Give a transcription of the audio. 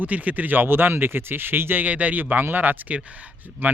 ক্ষেত্রে যে অবদান রেখেছে, সেই জায়গায় দাঁড়িয়ে বাংলার আজকের মানে।